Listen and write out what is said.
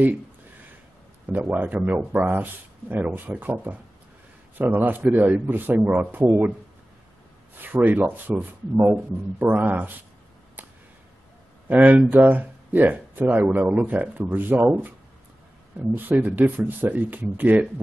Heat, and that way I can melt brass and also copper. So in the last video you would have seen where I poured 3 lots of molten brass. And yeah, today we'll have a look at the result and we'll see the difference that you can get.